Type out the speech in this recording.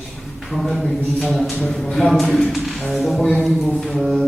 Konkretnych wyrzucania konkretnych odpadów do pojemników.